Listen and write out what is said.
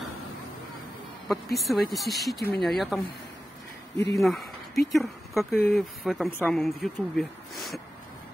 Подписывайтесь, ищите меня. Я там Ирина Питер, как и в этом самом, в Ютубе.